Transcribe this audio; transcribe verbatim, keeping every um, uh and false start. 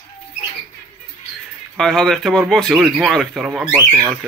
هاي هذا يعتبر بوس يا ولد، مو عرك ترى، مو عبالكم عرك.